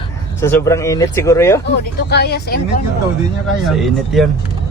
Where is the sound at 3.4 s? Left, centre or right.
Centre.